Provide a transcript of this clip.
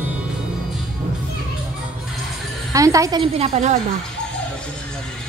Anong title yung pinapanood mo?